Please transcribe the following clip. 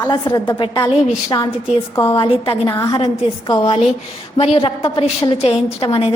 శ్రద్ధ పెట్టాలి, విశ్రాంతి తీసుకోవాలి, తగిన ఆహారం తీసుకోవాలి మరియు రక్త పరీక్షలు చేయించడం అనేది.